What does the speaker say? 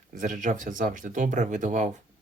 Заряджався завжди добре, видавав.